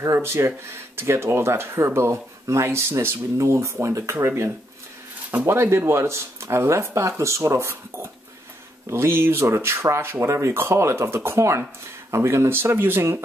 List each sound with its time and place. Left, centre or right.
0.0 s speech: right
3.3 s speech: right